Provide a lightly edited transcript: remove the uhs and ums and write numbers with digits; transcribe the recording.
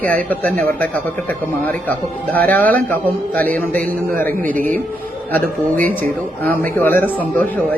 ആയപ്പോൾ തന്നെ അവരുടെ കഫക്കെട്ടൊക്കെ മാറി. ധാരാളം കഫം തലയുണ്ടയിൽ നിന്നും ഇറങ്ങി വരികയും അത് പോവുകയും ചെയ്തു. ആ അമ്മയ്ക്ക് വളരെ സന്തോഷമായി.